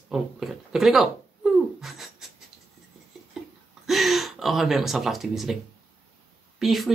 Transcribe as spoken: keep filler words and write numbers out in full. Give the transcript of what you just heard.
Oh, look at, look at it go. Woo. Oh, I made myself laugh too easily. Be free.